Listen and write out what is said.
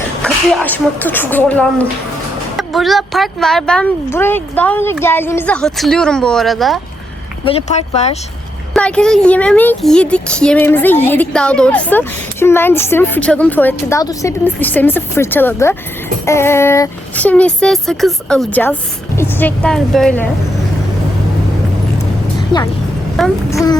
Kapıyı açmakta çok zorlandım. Burada park var. Ben buraya daha önce geldiğimizde hatırlıyorum bu arada. Böyle park var. Arkadaşlar yemeği yedik. Yemeğimizi yedik daha doğrusu. Şimdi ben dişlerimi fırçaladım tuvalette. Daha doğrusu hepimiz dişlerimizi fırçaladı. Şimdi ise sakız alacağız. İçecekler böyle. Yani ben bunu